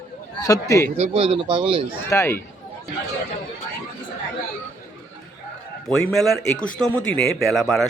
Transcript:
সত্যি? ভূতের প্রয়োজন পাগল হয়ে গেছি। তাই? বইমেলার 21তম দিনে বেলা বাড়ার।